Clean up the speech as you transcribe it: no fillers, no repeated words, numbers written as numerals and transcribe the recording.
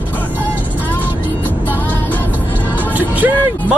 Cha-ching!